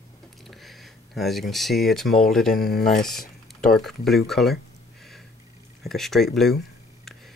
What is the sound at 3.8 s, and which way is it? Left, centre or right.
Speech, centre.